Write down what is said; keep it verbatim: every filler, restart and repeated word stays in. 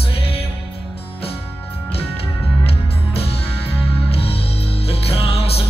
Same. The consequences.